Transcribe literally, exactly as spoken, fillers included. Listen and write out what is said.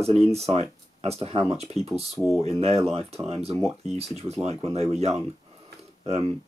Has any insight as to how much people swore in their lifetimes and what the usage was like when they were young. Um,